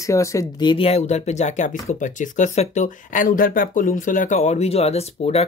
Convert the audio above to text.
से दे दिया है, उधर पे जाके आप इसको परचेस कर सकते हो। एंड उधर पे आपको लूम सोलर का और भी जो अदर्स प्रोडक्ट।